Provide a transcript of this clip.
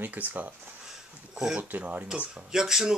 いくつか候補っていうのはありますか？役者の。